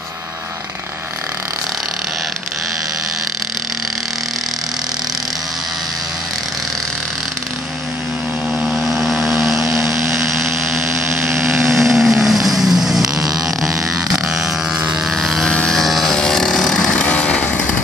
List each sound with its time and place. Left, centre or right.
8.5 s vehicle: centre
10.1 s blender: centre
11.7 s vehicle: centre
13.4 s a sound: centre
15.1 s vehicle: centre
16.2 s chainsaw: centre